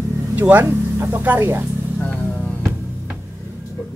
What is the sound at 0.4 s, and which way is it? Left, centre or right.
Speech, right.